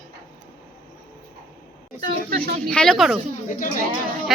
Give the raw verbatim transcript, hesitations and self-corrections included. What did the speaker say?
Hello করো।